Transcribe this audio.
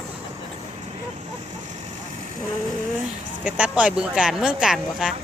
เออไปตัดอ้อยบึงการเมืองการบ่คะ